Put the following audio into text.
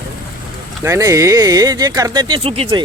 नाही नाही, हे जे करताय ते चुकीचं आहे.